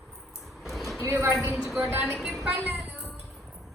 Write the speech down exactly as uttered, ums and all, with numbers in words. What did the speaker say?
ఇవి వడ్డించుకోవడానికి పళ్ళాలు.